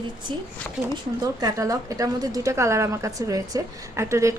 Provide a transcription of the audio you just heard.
দিচ্ছি, খুবই সুন্দর ক্যাটালগ। এটার মধ্যে দুটো কালার আমার কাছে রয়েছে, একটা রেড।